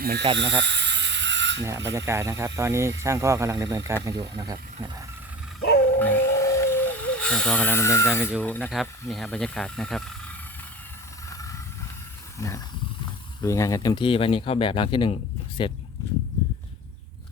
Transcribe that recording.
เหมือนกันนะครับ เนี่ยบรรยากาศนะครับ ตอนนี้ช่างก็กำลังดำเนินการกันอยู่นะครับนะ ช่างก็กำลังดำเนินการกันอยู่นะครับนี่ฮะบรรยากาศนะครับ นะ ลุยงานกันเต็มที่วันนี้เข้าแบบหลังที่หนึ่งเสร็จ